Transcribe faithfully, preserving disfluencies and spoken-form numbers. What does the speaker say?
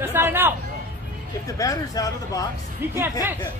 That's not an out. If the batter's out of the box, he can't, he can't pitch.